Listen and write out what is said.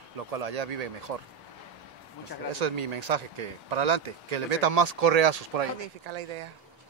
Lo cual allá vive mejor. Muchas gracias. Eso es mi mensaje, que para adelante, que le metan más correazos por ahí. Magnífica la idea.